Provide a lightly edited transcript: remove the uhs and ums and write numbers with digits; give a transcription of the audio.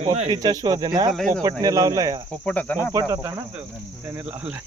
पोपटीचा शोध आहे ना, पोपटने लावलाय हा. पोपट होता ना आपला, पोपट होता ना तो, त्याने लावलाय.